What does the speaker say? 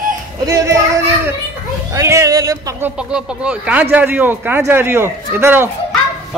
अरे अरे अरे अरे अरे अरे अरे, पकड़ो पकड़ो पकड़ो, कहाँ जा रही हो, कहाँ जा रही हो, इधर आओ।